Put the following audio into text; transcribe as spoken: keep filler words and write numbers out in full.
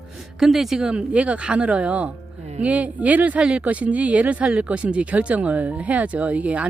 근데 지금 얘가 가늘어요. 네. 이게 얘를 살릴 것인지 얘를 살릴 것인지 결정을 해야죠. 이게 안.